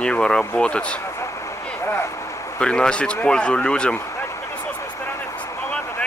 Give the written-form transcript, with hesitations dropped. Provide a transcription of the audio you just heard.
Нива работать, приносить пользу людям.